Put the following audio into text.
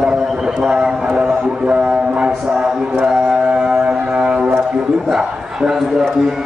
Yang ke depan adalah Bunda Maisa dan Lucky Duta dan juga.